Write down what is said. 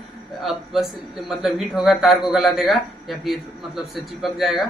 अब बस मतलब हीट होगा तार को गला देगा या फिर मतलब से चिपक जाएगा।